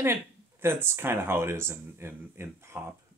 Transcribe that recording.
And that's kind of how it is in pop.